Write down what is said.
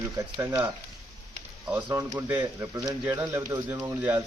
ఖచ్చితంగా అవసరం అనుకుంటే రిప్రజెంట్ చేయడం, లేకపోతే ఉద్యమం చేయాల్సి.